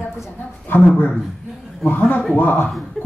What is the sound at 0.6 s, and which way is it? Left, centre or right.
Speech, left.